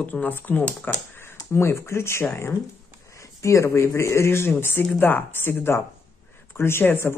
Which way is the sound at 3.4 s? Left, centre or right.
Left.